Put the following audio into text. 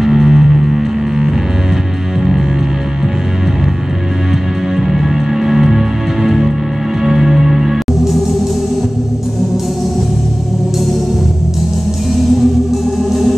(no speech)